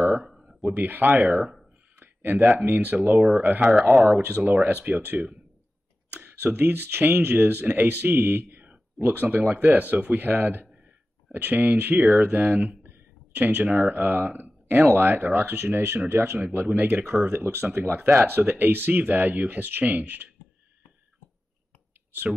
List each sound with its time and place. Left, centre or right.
0.3 s a sound: centre
0.7 s speech: right
2.0 s a sound: right
2.6 s speech: right
3.6 s speech: centre
4.1 s speech: right
6.2 s speech: right
16.1 s speech: right
16.3 s speech: right
17.0 s speech: right
17.6 s speech: right